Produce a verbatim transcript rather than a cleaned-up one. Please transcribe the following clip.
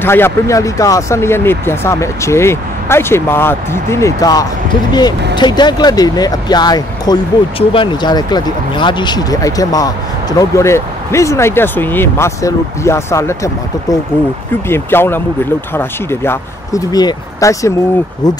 ထားရပရီးမီးယားလိကဆယ့်နှစ်ရက်နေ့ပြန်စမယ့်အချိန် အဲ့အချိန်မှာဒီသင်းတွေကသူသဖြင့်ထိပ်တန်းကလပ်တွေနဲ့အပြိုင်ခေါ်ယူဖို့ကြိုးပမ်းနေကြတဲ့ကလပ်တွေအများကြီးရှိတယ်။အဲ့ထဲမှာကျွန်တော်ပြောတဲ့ Leeds United ဆိုရင် Marcelo Bielsa လက်ထက်မှာတော်တော်ကိုပြုပြင်ပြောင်းလဲမှုတွေလုပ်ထားတာရှိတယ်ဗျာ။သူသဖြင့်တိုက်စစ်မှူး